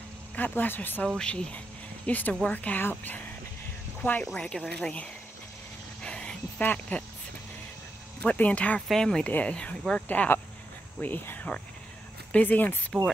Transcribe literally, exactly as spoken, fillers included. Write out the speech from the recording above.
God bless her soul, she used to work out quite regularly. In fact, that's what the entire family did. We worked out. We were busy in sports.